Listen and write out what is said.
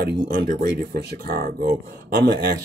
Who underrated from Chicago. I'm gonna ask.